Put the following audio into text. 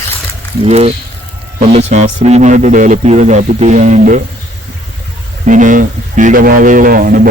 ഇത് വളരെ ശാസ്ത്രീയമായിട്ട് ഡെവലപ്പ് ചെയ്ത കാപ്പിത്തൈയായതുകൊണ്ട് ഇതിന് കീടബാധകളോ.